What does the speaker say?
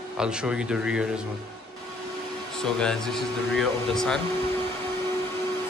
I'll show you the rear as well. So guys, this is the rear of the Sun.